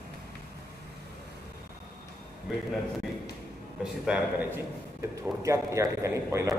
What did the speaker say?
Bed nursery कशी तयार करायची ते थोडक्यात या ठिकाणी पहिला.